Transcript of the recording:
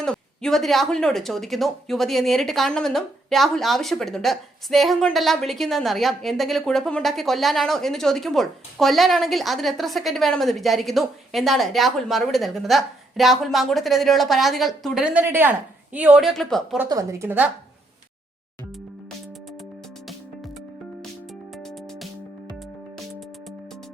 യുവതി രാഹുലിനോട് ചോദിക്കുന്നു. യുവതിയെ നേരിട്ട് കാണണമെന്നും രാഹുൽ ആവശ്യപ്പെടുന്നുണ്ട്. സ്നേഹം കൊണ്ടല്ല വിളിക്കുന്നതെന്നറിയാം, എന്തെങ്കിലും കുഴപ്പമുണ്ടാക്കി കൊല്ലാനാണോ എന്ന് ചോദിക്കുമ്പോൾ കൊല്ലാനാണെങ്കിൽ അതിന് എത്ര സെക്കൻഡ് വേണമെന്ന് വിചാരിക്കുന്നു എന്നാണ് രാഹുൽ മറുപടി നൽകുന്നത്. രാഹുൽ മാങ്കൂട്ടത്തിനെതിരെയുള്ള പരാതികൾ തുടരുന്നതിനിടെയാണ് ഈ ഓഡിയോ ക്ലിപ്പ് പുറത്തു വന്നിരിക്കുന്നത്.